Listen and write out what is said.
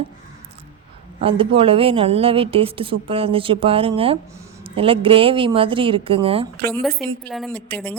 அது போலவே நல்லாவே டேஸ்ட்டு சூப்பராக இருந்துச்சு. பாருங்கள், நல்லா கிரேவி மாதிரி இருக்குங்க. ரொம்ப சிம்பிளான மெத்தடுங்க.